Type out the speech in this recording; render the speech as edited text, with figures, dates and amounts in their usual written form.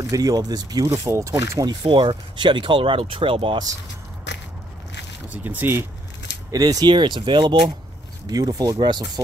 Video of this beautiful 2024 Chevy Colorado Trail Boss. As you can see, it is here, it's available. Beautiful aggressive.